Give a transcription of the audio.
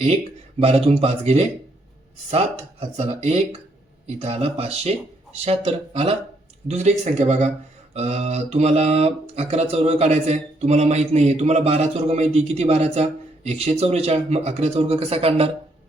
1, 12तून 5 गेले 7, हातचाला 1, इथं आला 576 आला. दुसरी एक संख्या बघा, तुम्हाला 11चा वर्ग काढायचा आहे, तुम्हाला माहीत नाही आहे, तुम्हाला 12चा वर्ग माहिती आहे. किती 12चा? 144. मग 11चा वर्ग कसा काढणार?